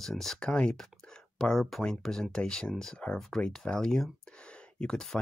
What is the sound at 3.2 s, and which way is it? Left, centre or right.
Speech, centre.